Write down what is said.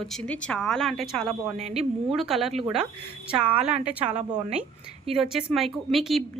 వచ్చింది. చాలా అంటే చాలా బాగున్నాయండి. మూడు కలర్లు కూడా చాలా అంటే చాలా బాగున్నాయి. ఇది వచ్చేసి మీకు ఈ